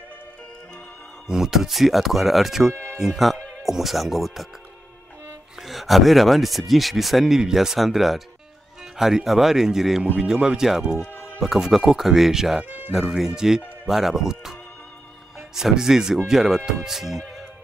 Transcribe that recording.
Umututsi atwara atyo inka umusangwabutaka. Abera banditse byinshi bisa n'ibi bya Sandrart. Hari abarengereye mu binyoma byabo bakavuga ko Kabeja na Rurenge bari Abahutu. Sabizeze ubyara Abatutsi.